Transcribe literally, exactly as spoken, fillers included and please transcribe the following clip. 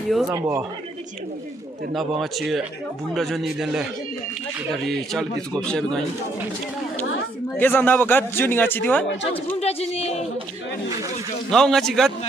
Zambo te naba ngachi bumra joni denle idari chal disu gop shabi gai ke zang naba gat joni ngachi diwa? Ngachi bumra joni. Ngau ngachi gat.